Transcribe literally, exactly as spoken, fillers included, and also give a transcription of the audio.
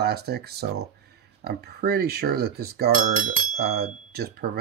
Plastic, so I'm pretty sure that this guard uh, just prevents.